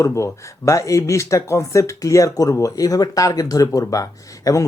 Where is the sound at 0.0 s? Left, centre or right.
Left.